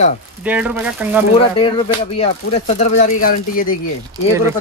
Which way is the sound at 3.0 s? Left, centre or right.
Left.